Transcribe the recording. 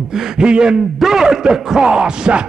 He endured the cross.